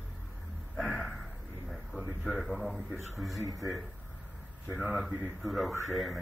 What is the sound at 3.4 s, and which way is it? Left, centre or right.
Speech, right.